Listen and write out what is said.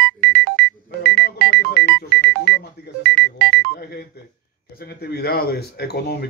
Pero una cosa que se ha dicho, que en el Club La Matica se hace negocio, que hay gente que hacen actividades económicas.